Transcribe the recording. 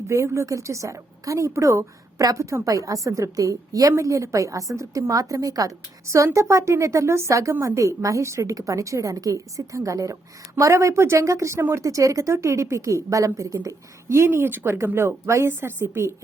వేవ్లో గెలిచేశారు. కానీ ఇప్పుడు ప్రభుత్వంపై అసంతృప్తి, ఎమ్మెల్యేలపై అసంతృప్తి మాత్రమే కాదు, సొంత పార్టీ నేతల్లో సగం మంది మహేష్ రెడ్డికి పనిచేయడానికి సిద్ధంగా లేరు. మరోవైపు జంగా కృష్ణమూర్తి చేరికతో టీడీపీకి బలం పెరిగింది. ఈ నియోజకవర్గంలో వైఎస్సార్సీపీ